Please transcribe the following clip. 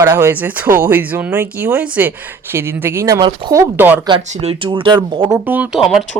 করা হয়েছে। তো ওই জন্যই কি হয়েছে, সেদিন থেকেই না আমার খুব দরকার ছিল ওই টুলটার, বড় টুল তো আমার ছোট।